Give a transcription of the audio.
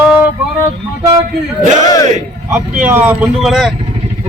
ಭಾರತ್ ಮಾತಾ ಕಿ. ಆತ್ಮೀಯ ಬಂಧುಗಳೇ.